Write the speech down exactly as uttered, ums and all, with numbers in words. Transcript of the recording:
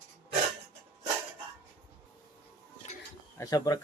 अशा प्रकारे.